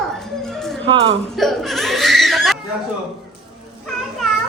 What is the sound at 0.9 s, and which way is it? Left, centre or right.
Speech, right.